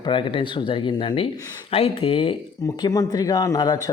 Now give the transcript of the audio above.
ప్రకటించడం జరిగిందండి. అయితే ముఖ్యమంత్రిగా నారా